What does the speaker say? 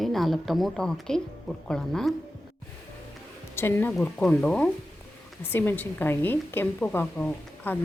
4 tomato ಹಾಕಿ ಹುರ್ಕೊಳ್ಳೋಣ. ಚೆನ್ನಾಗಿ ಹುರ್ಕೊಂಡು ಹಸಿಮೆಣ್ಸಿನ್ಕಾಯಿ ಕೆಂಪುಗಾಗೋ.